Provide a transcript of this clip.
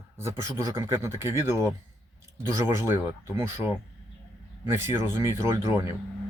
Запишу дуже конкретне таке відео, дуже важливе, тому що не всі розуміють роль дронів.